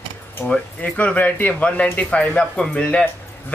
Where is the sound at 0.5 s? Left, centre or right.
Left.